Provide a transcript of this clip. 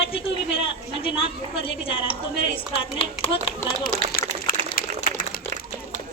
बच्चे को भी मेरा म्हणजे नाम ऊपर लेके जा रहा है, तो मेरे इस बात में बहुत गर्व हुआ।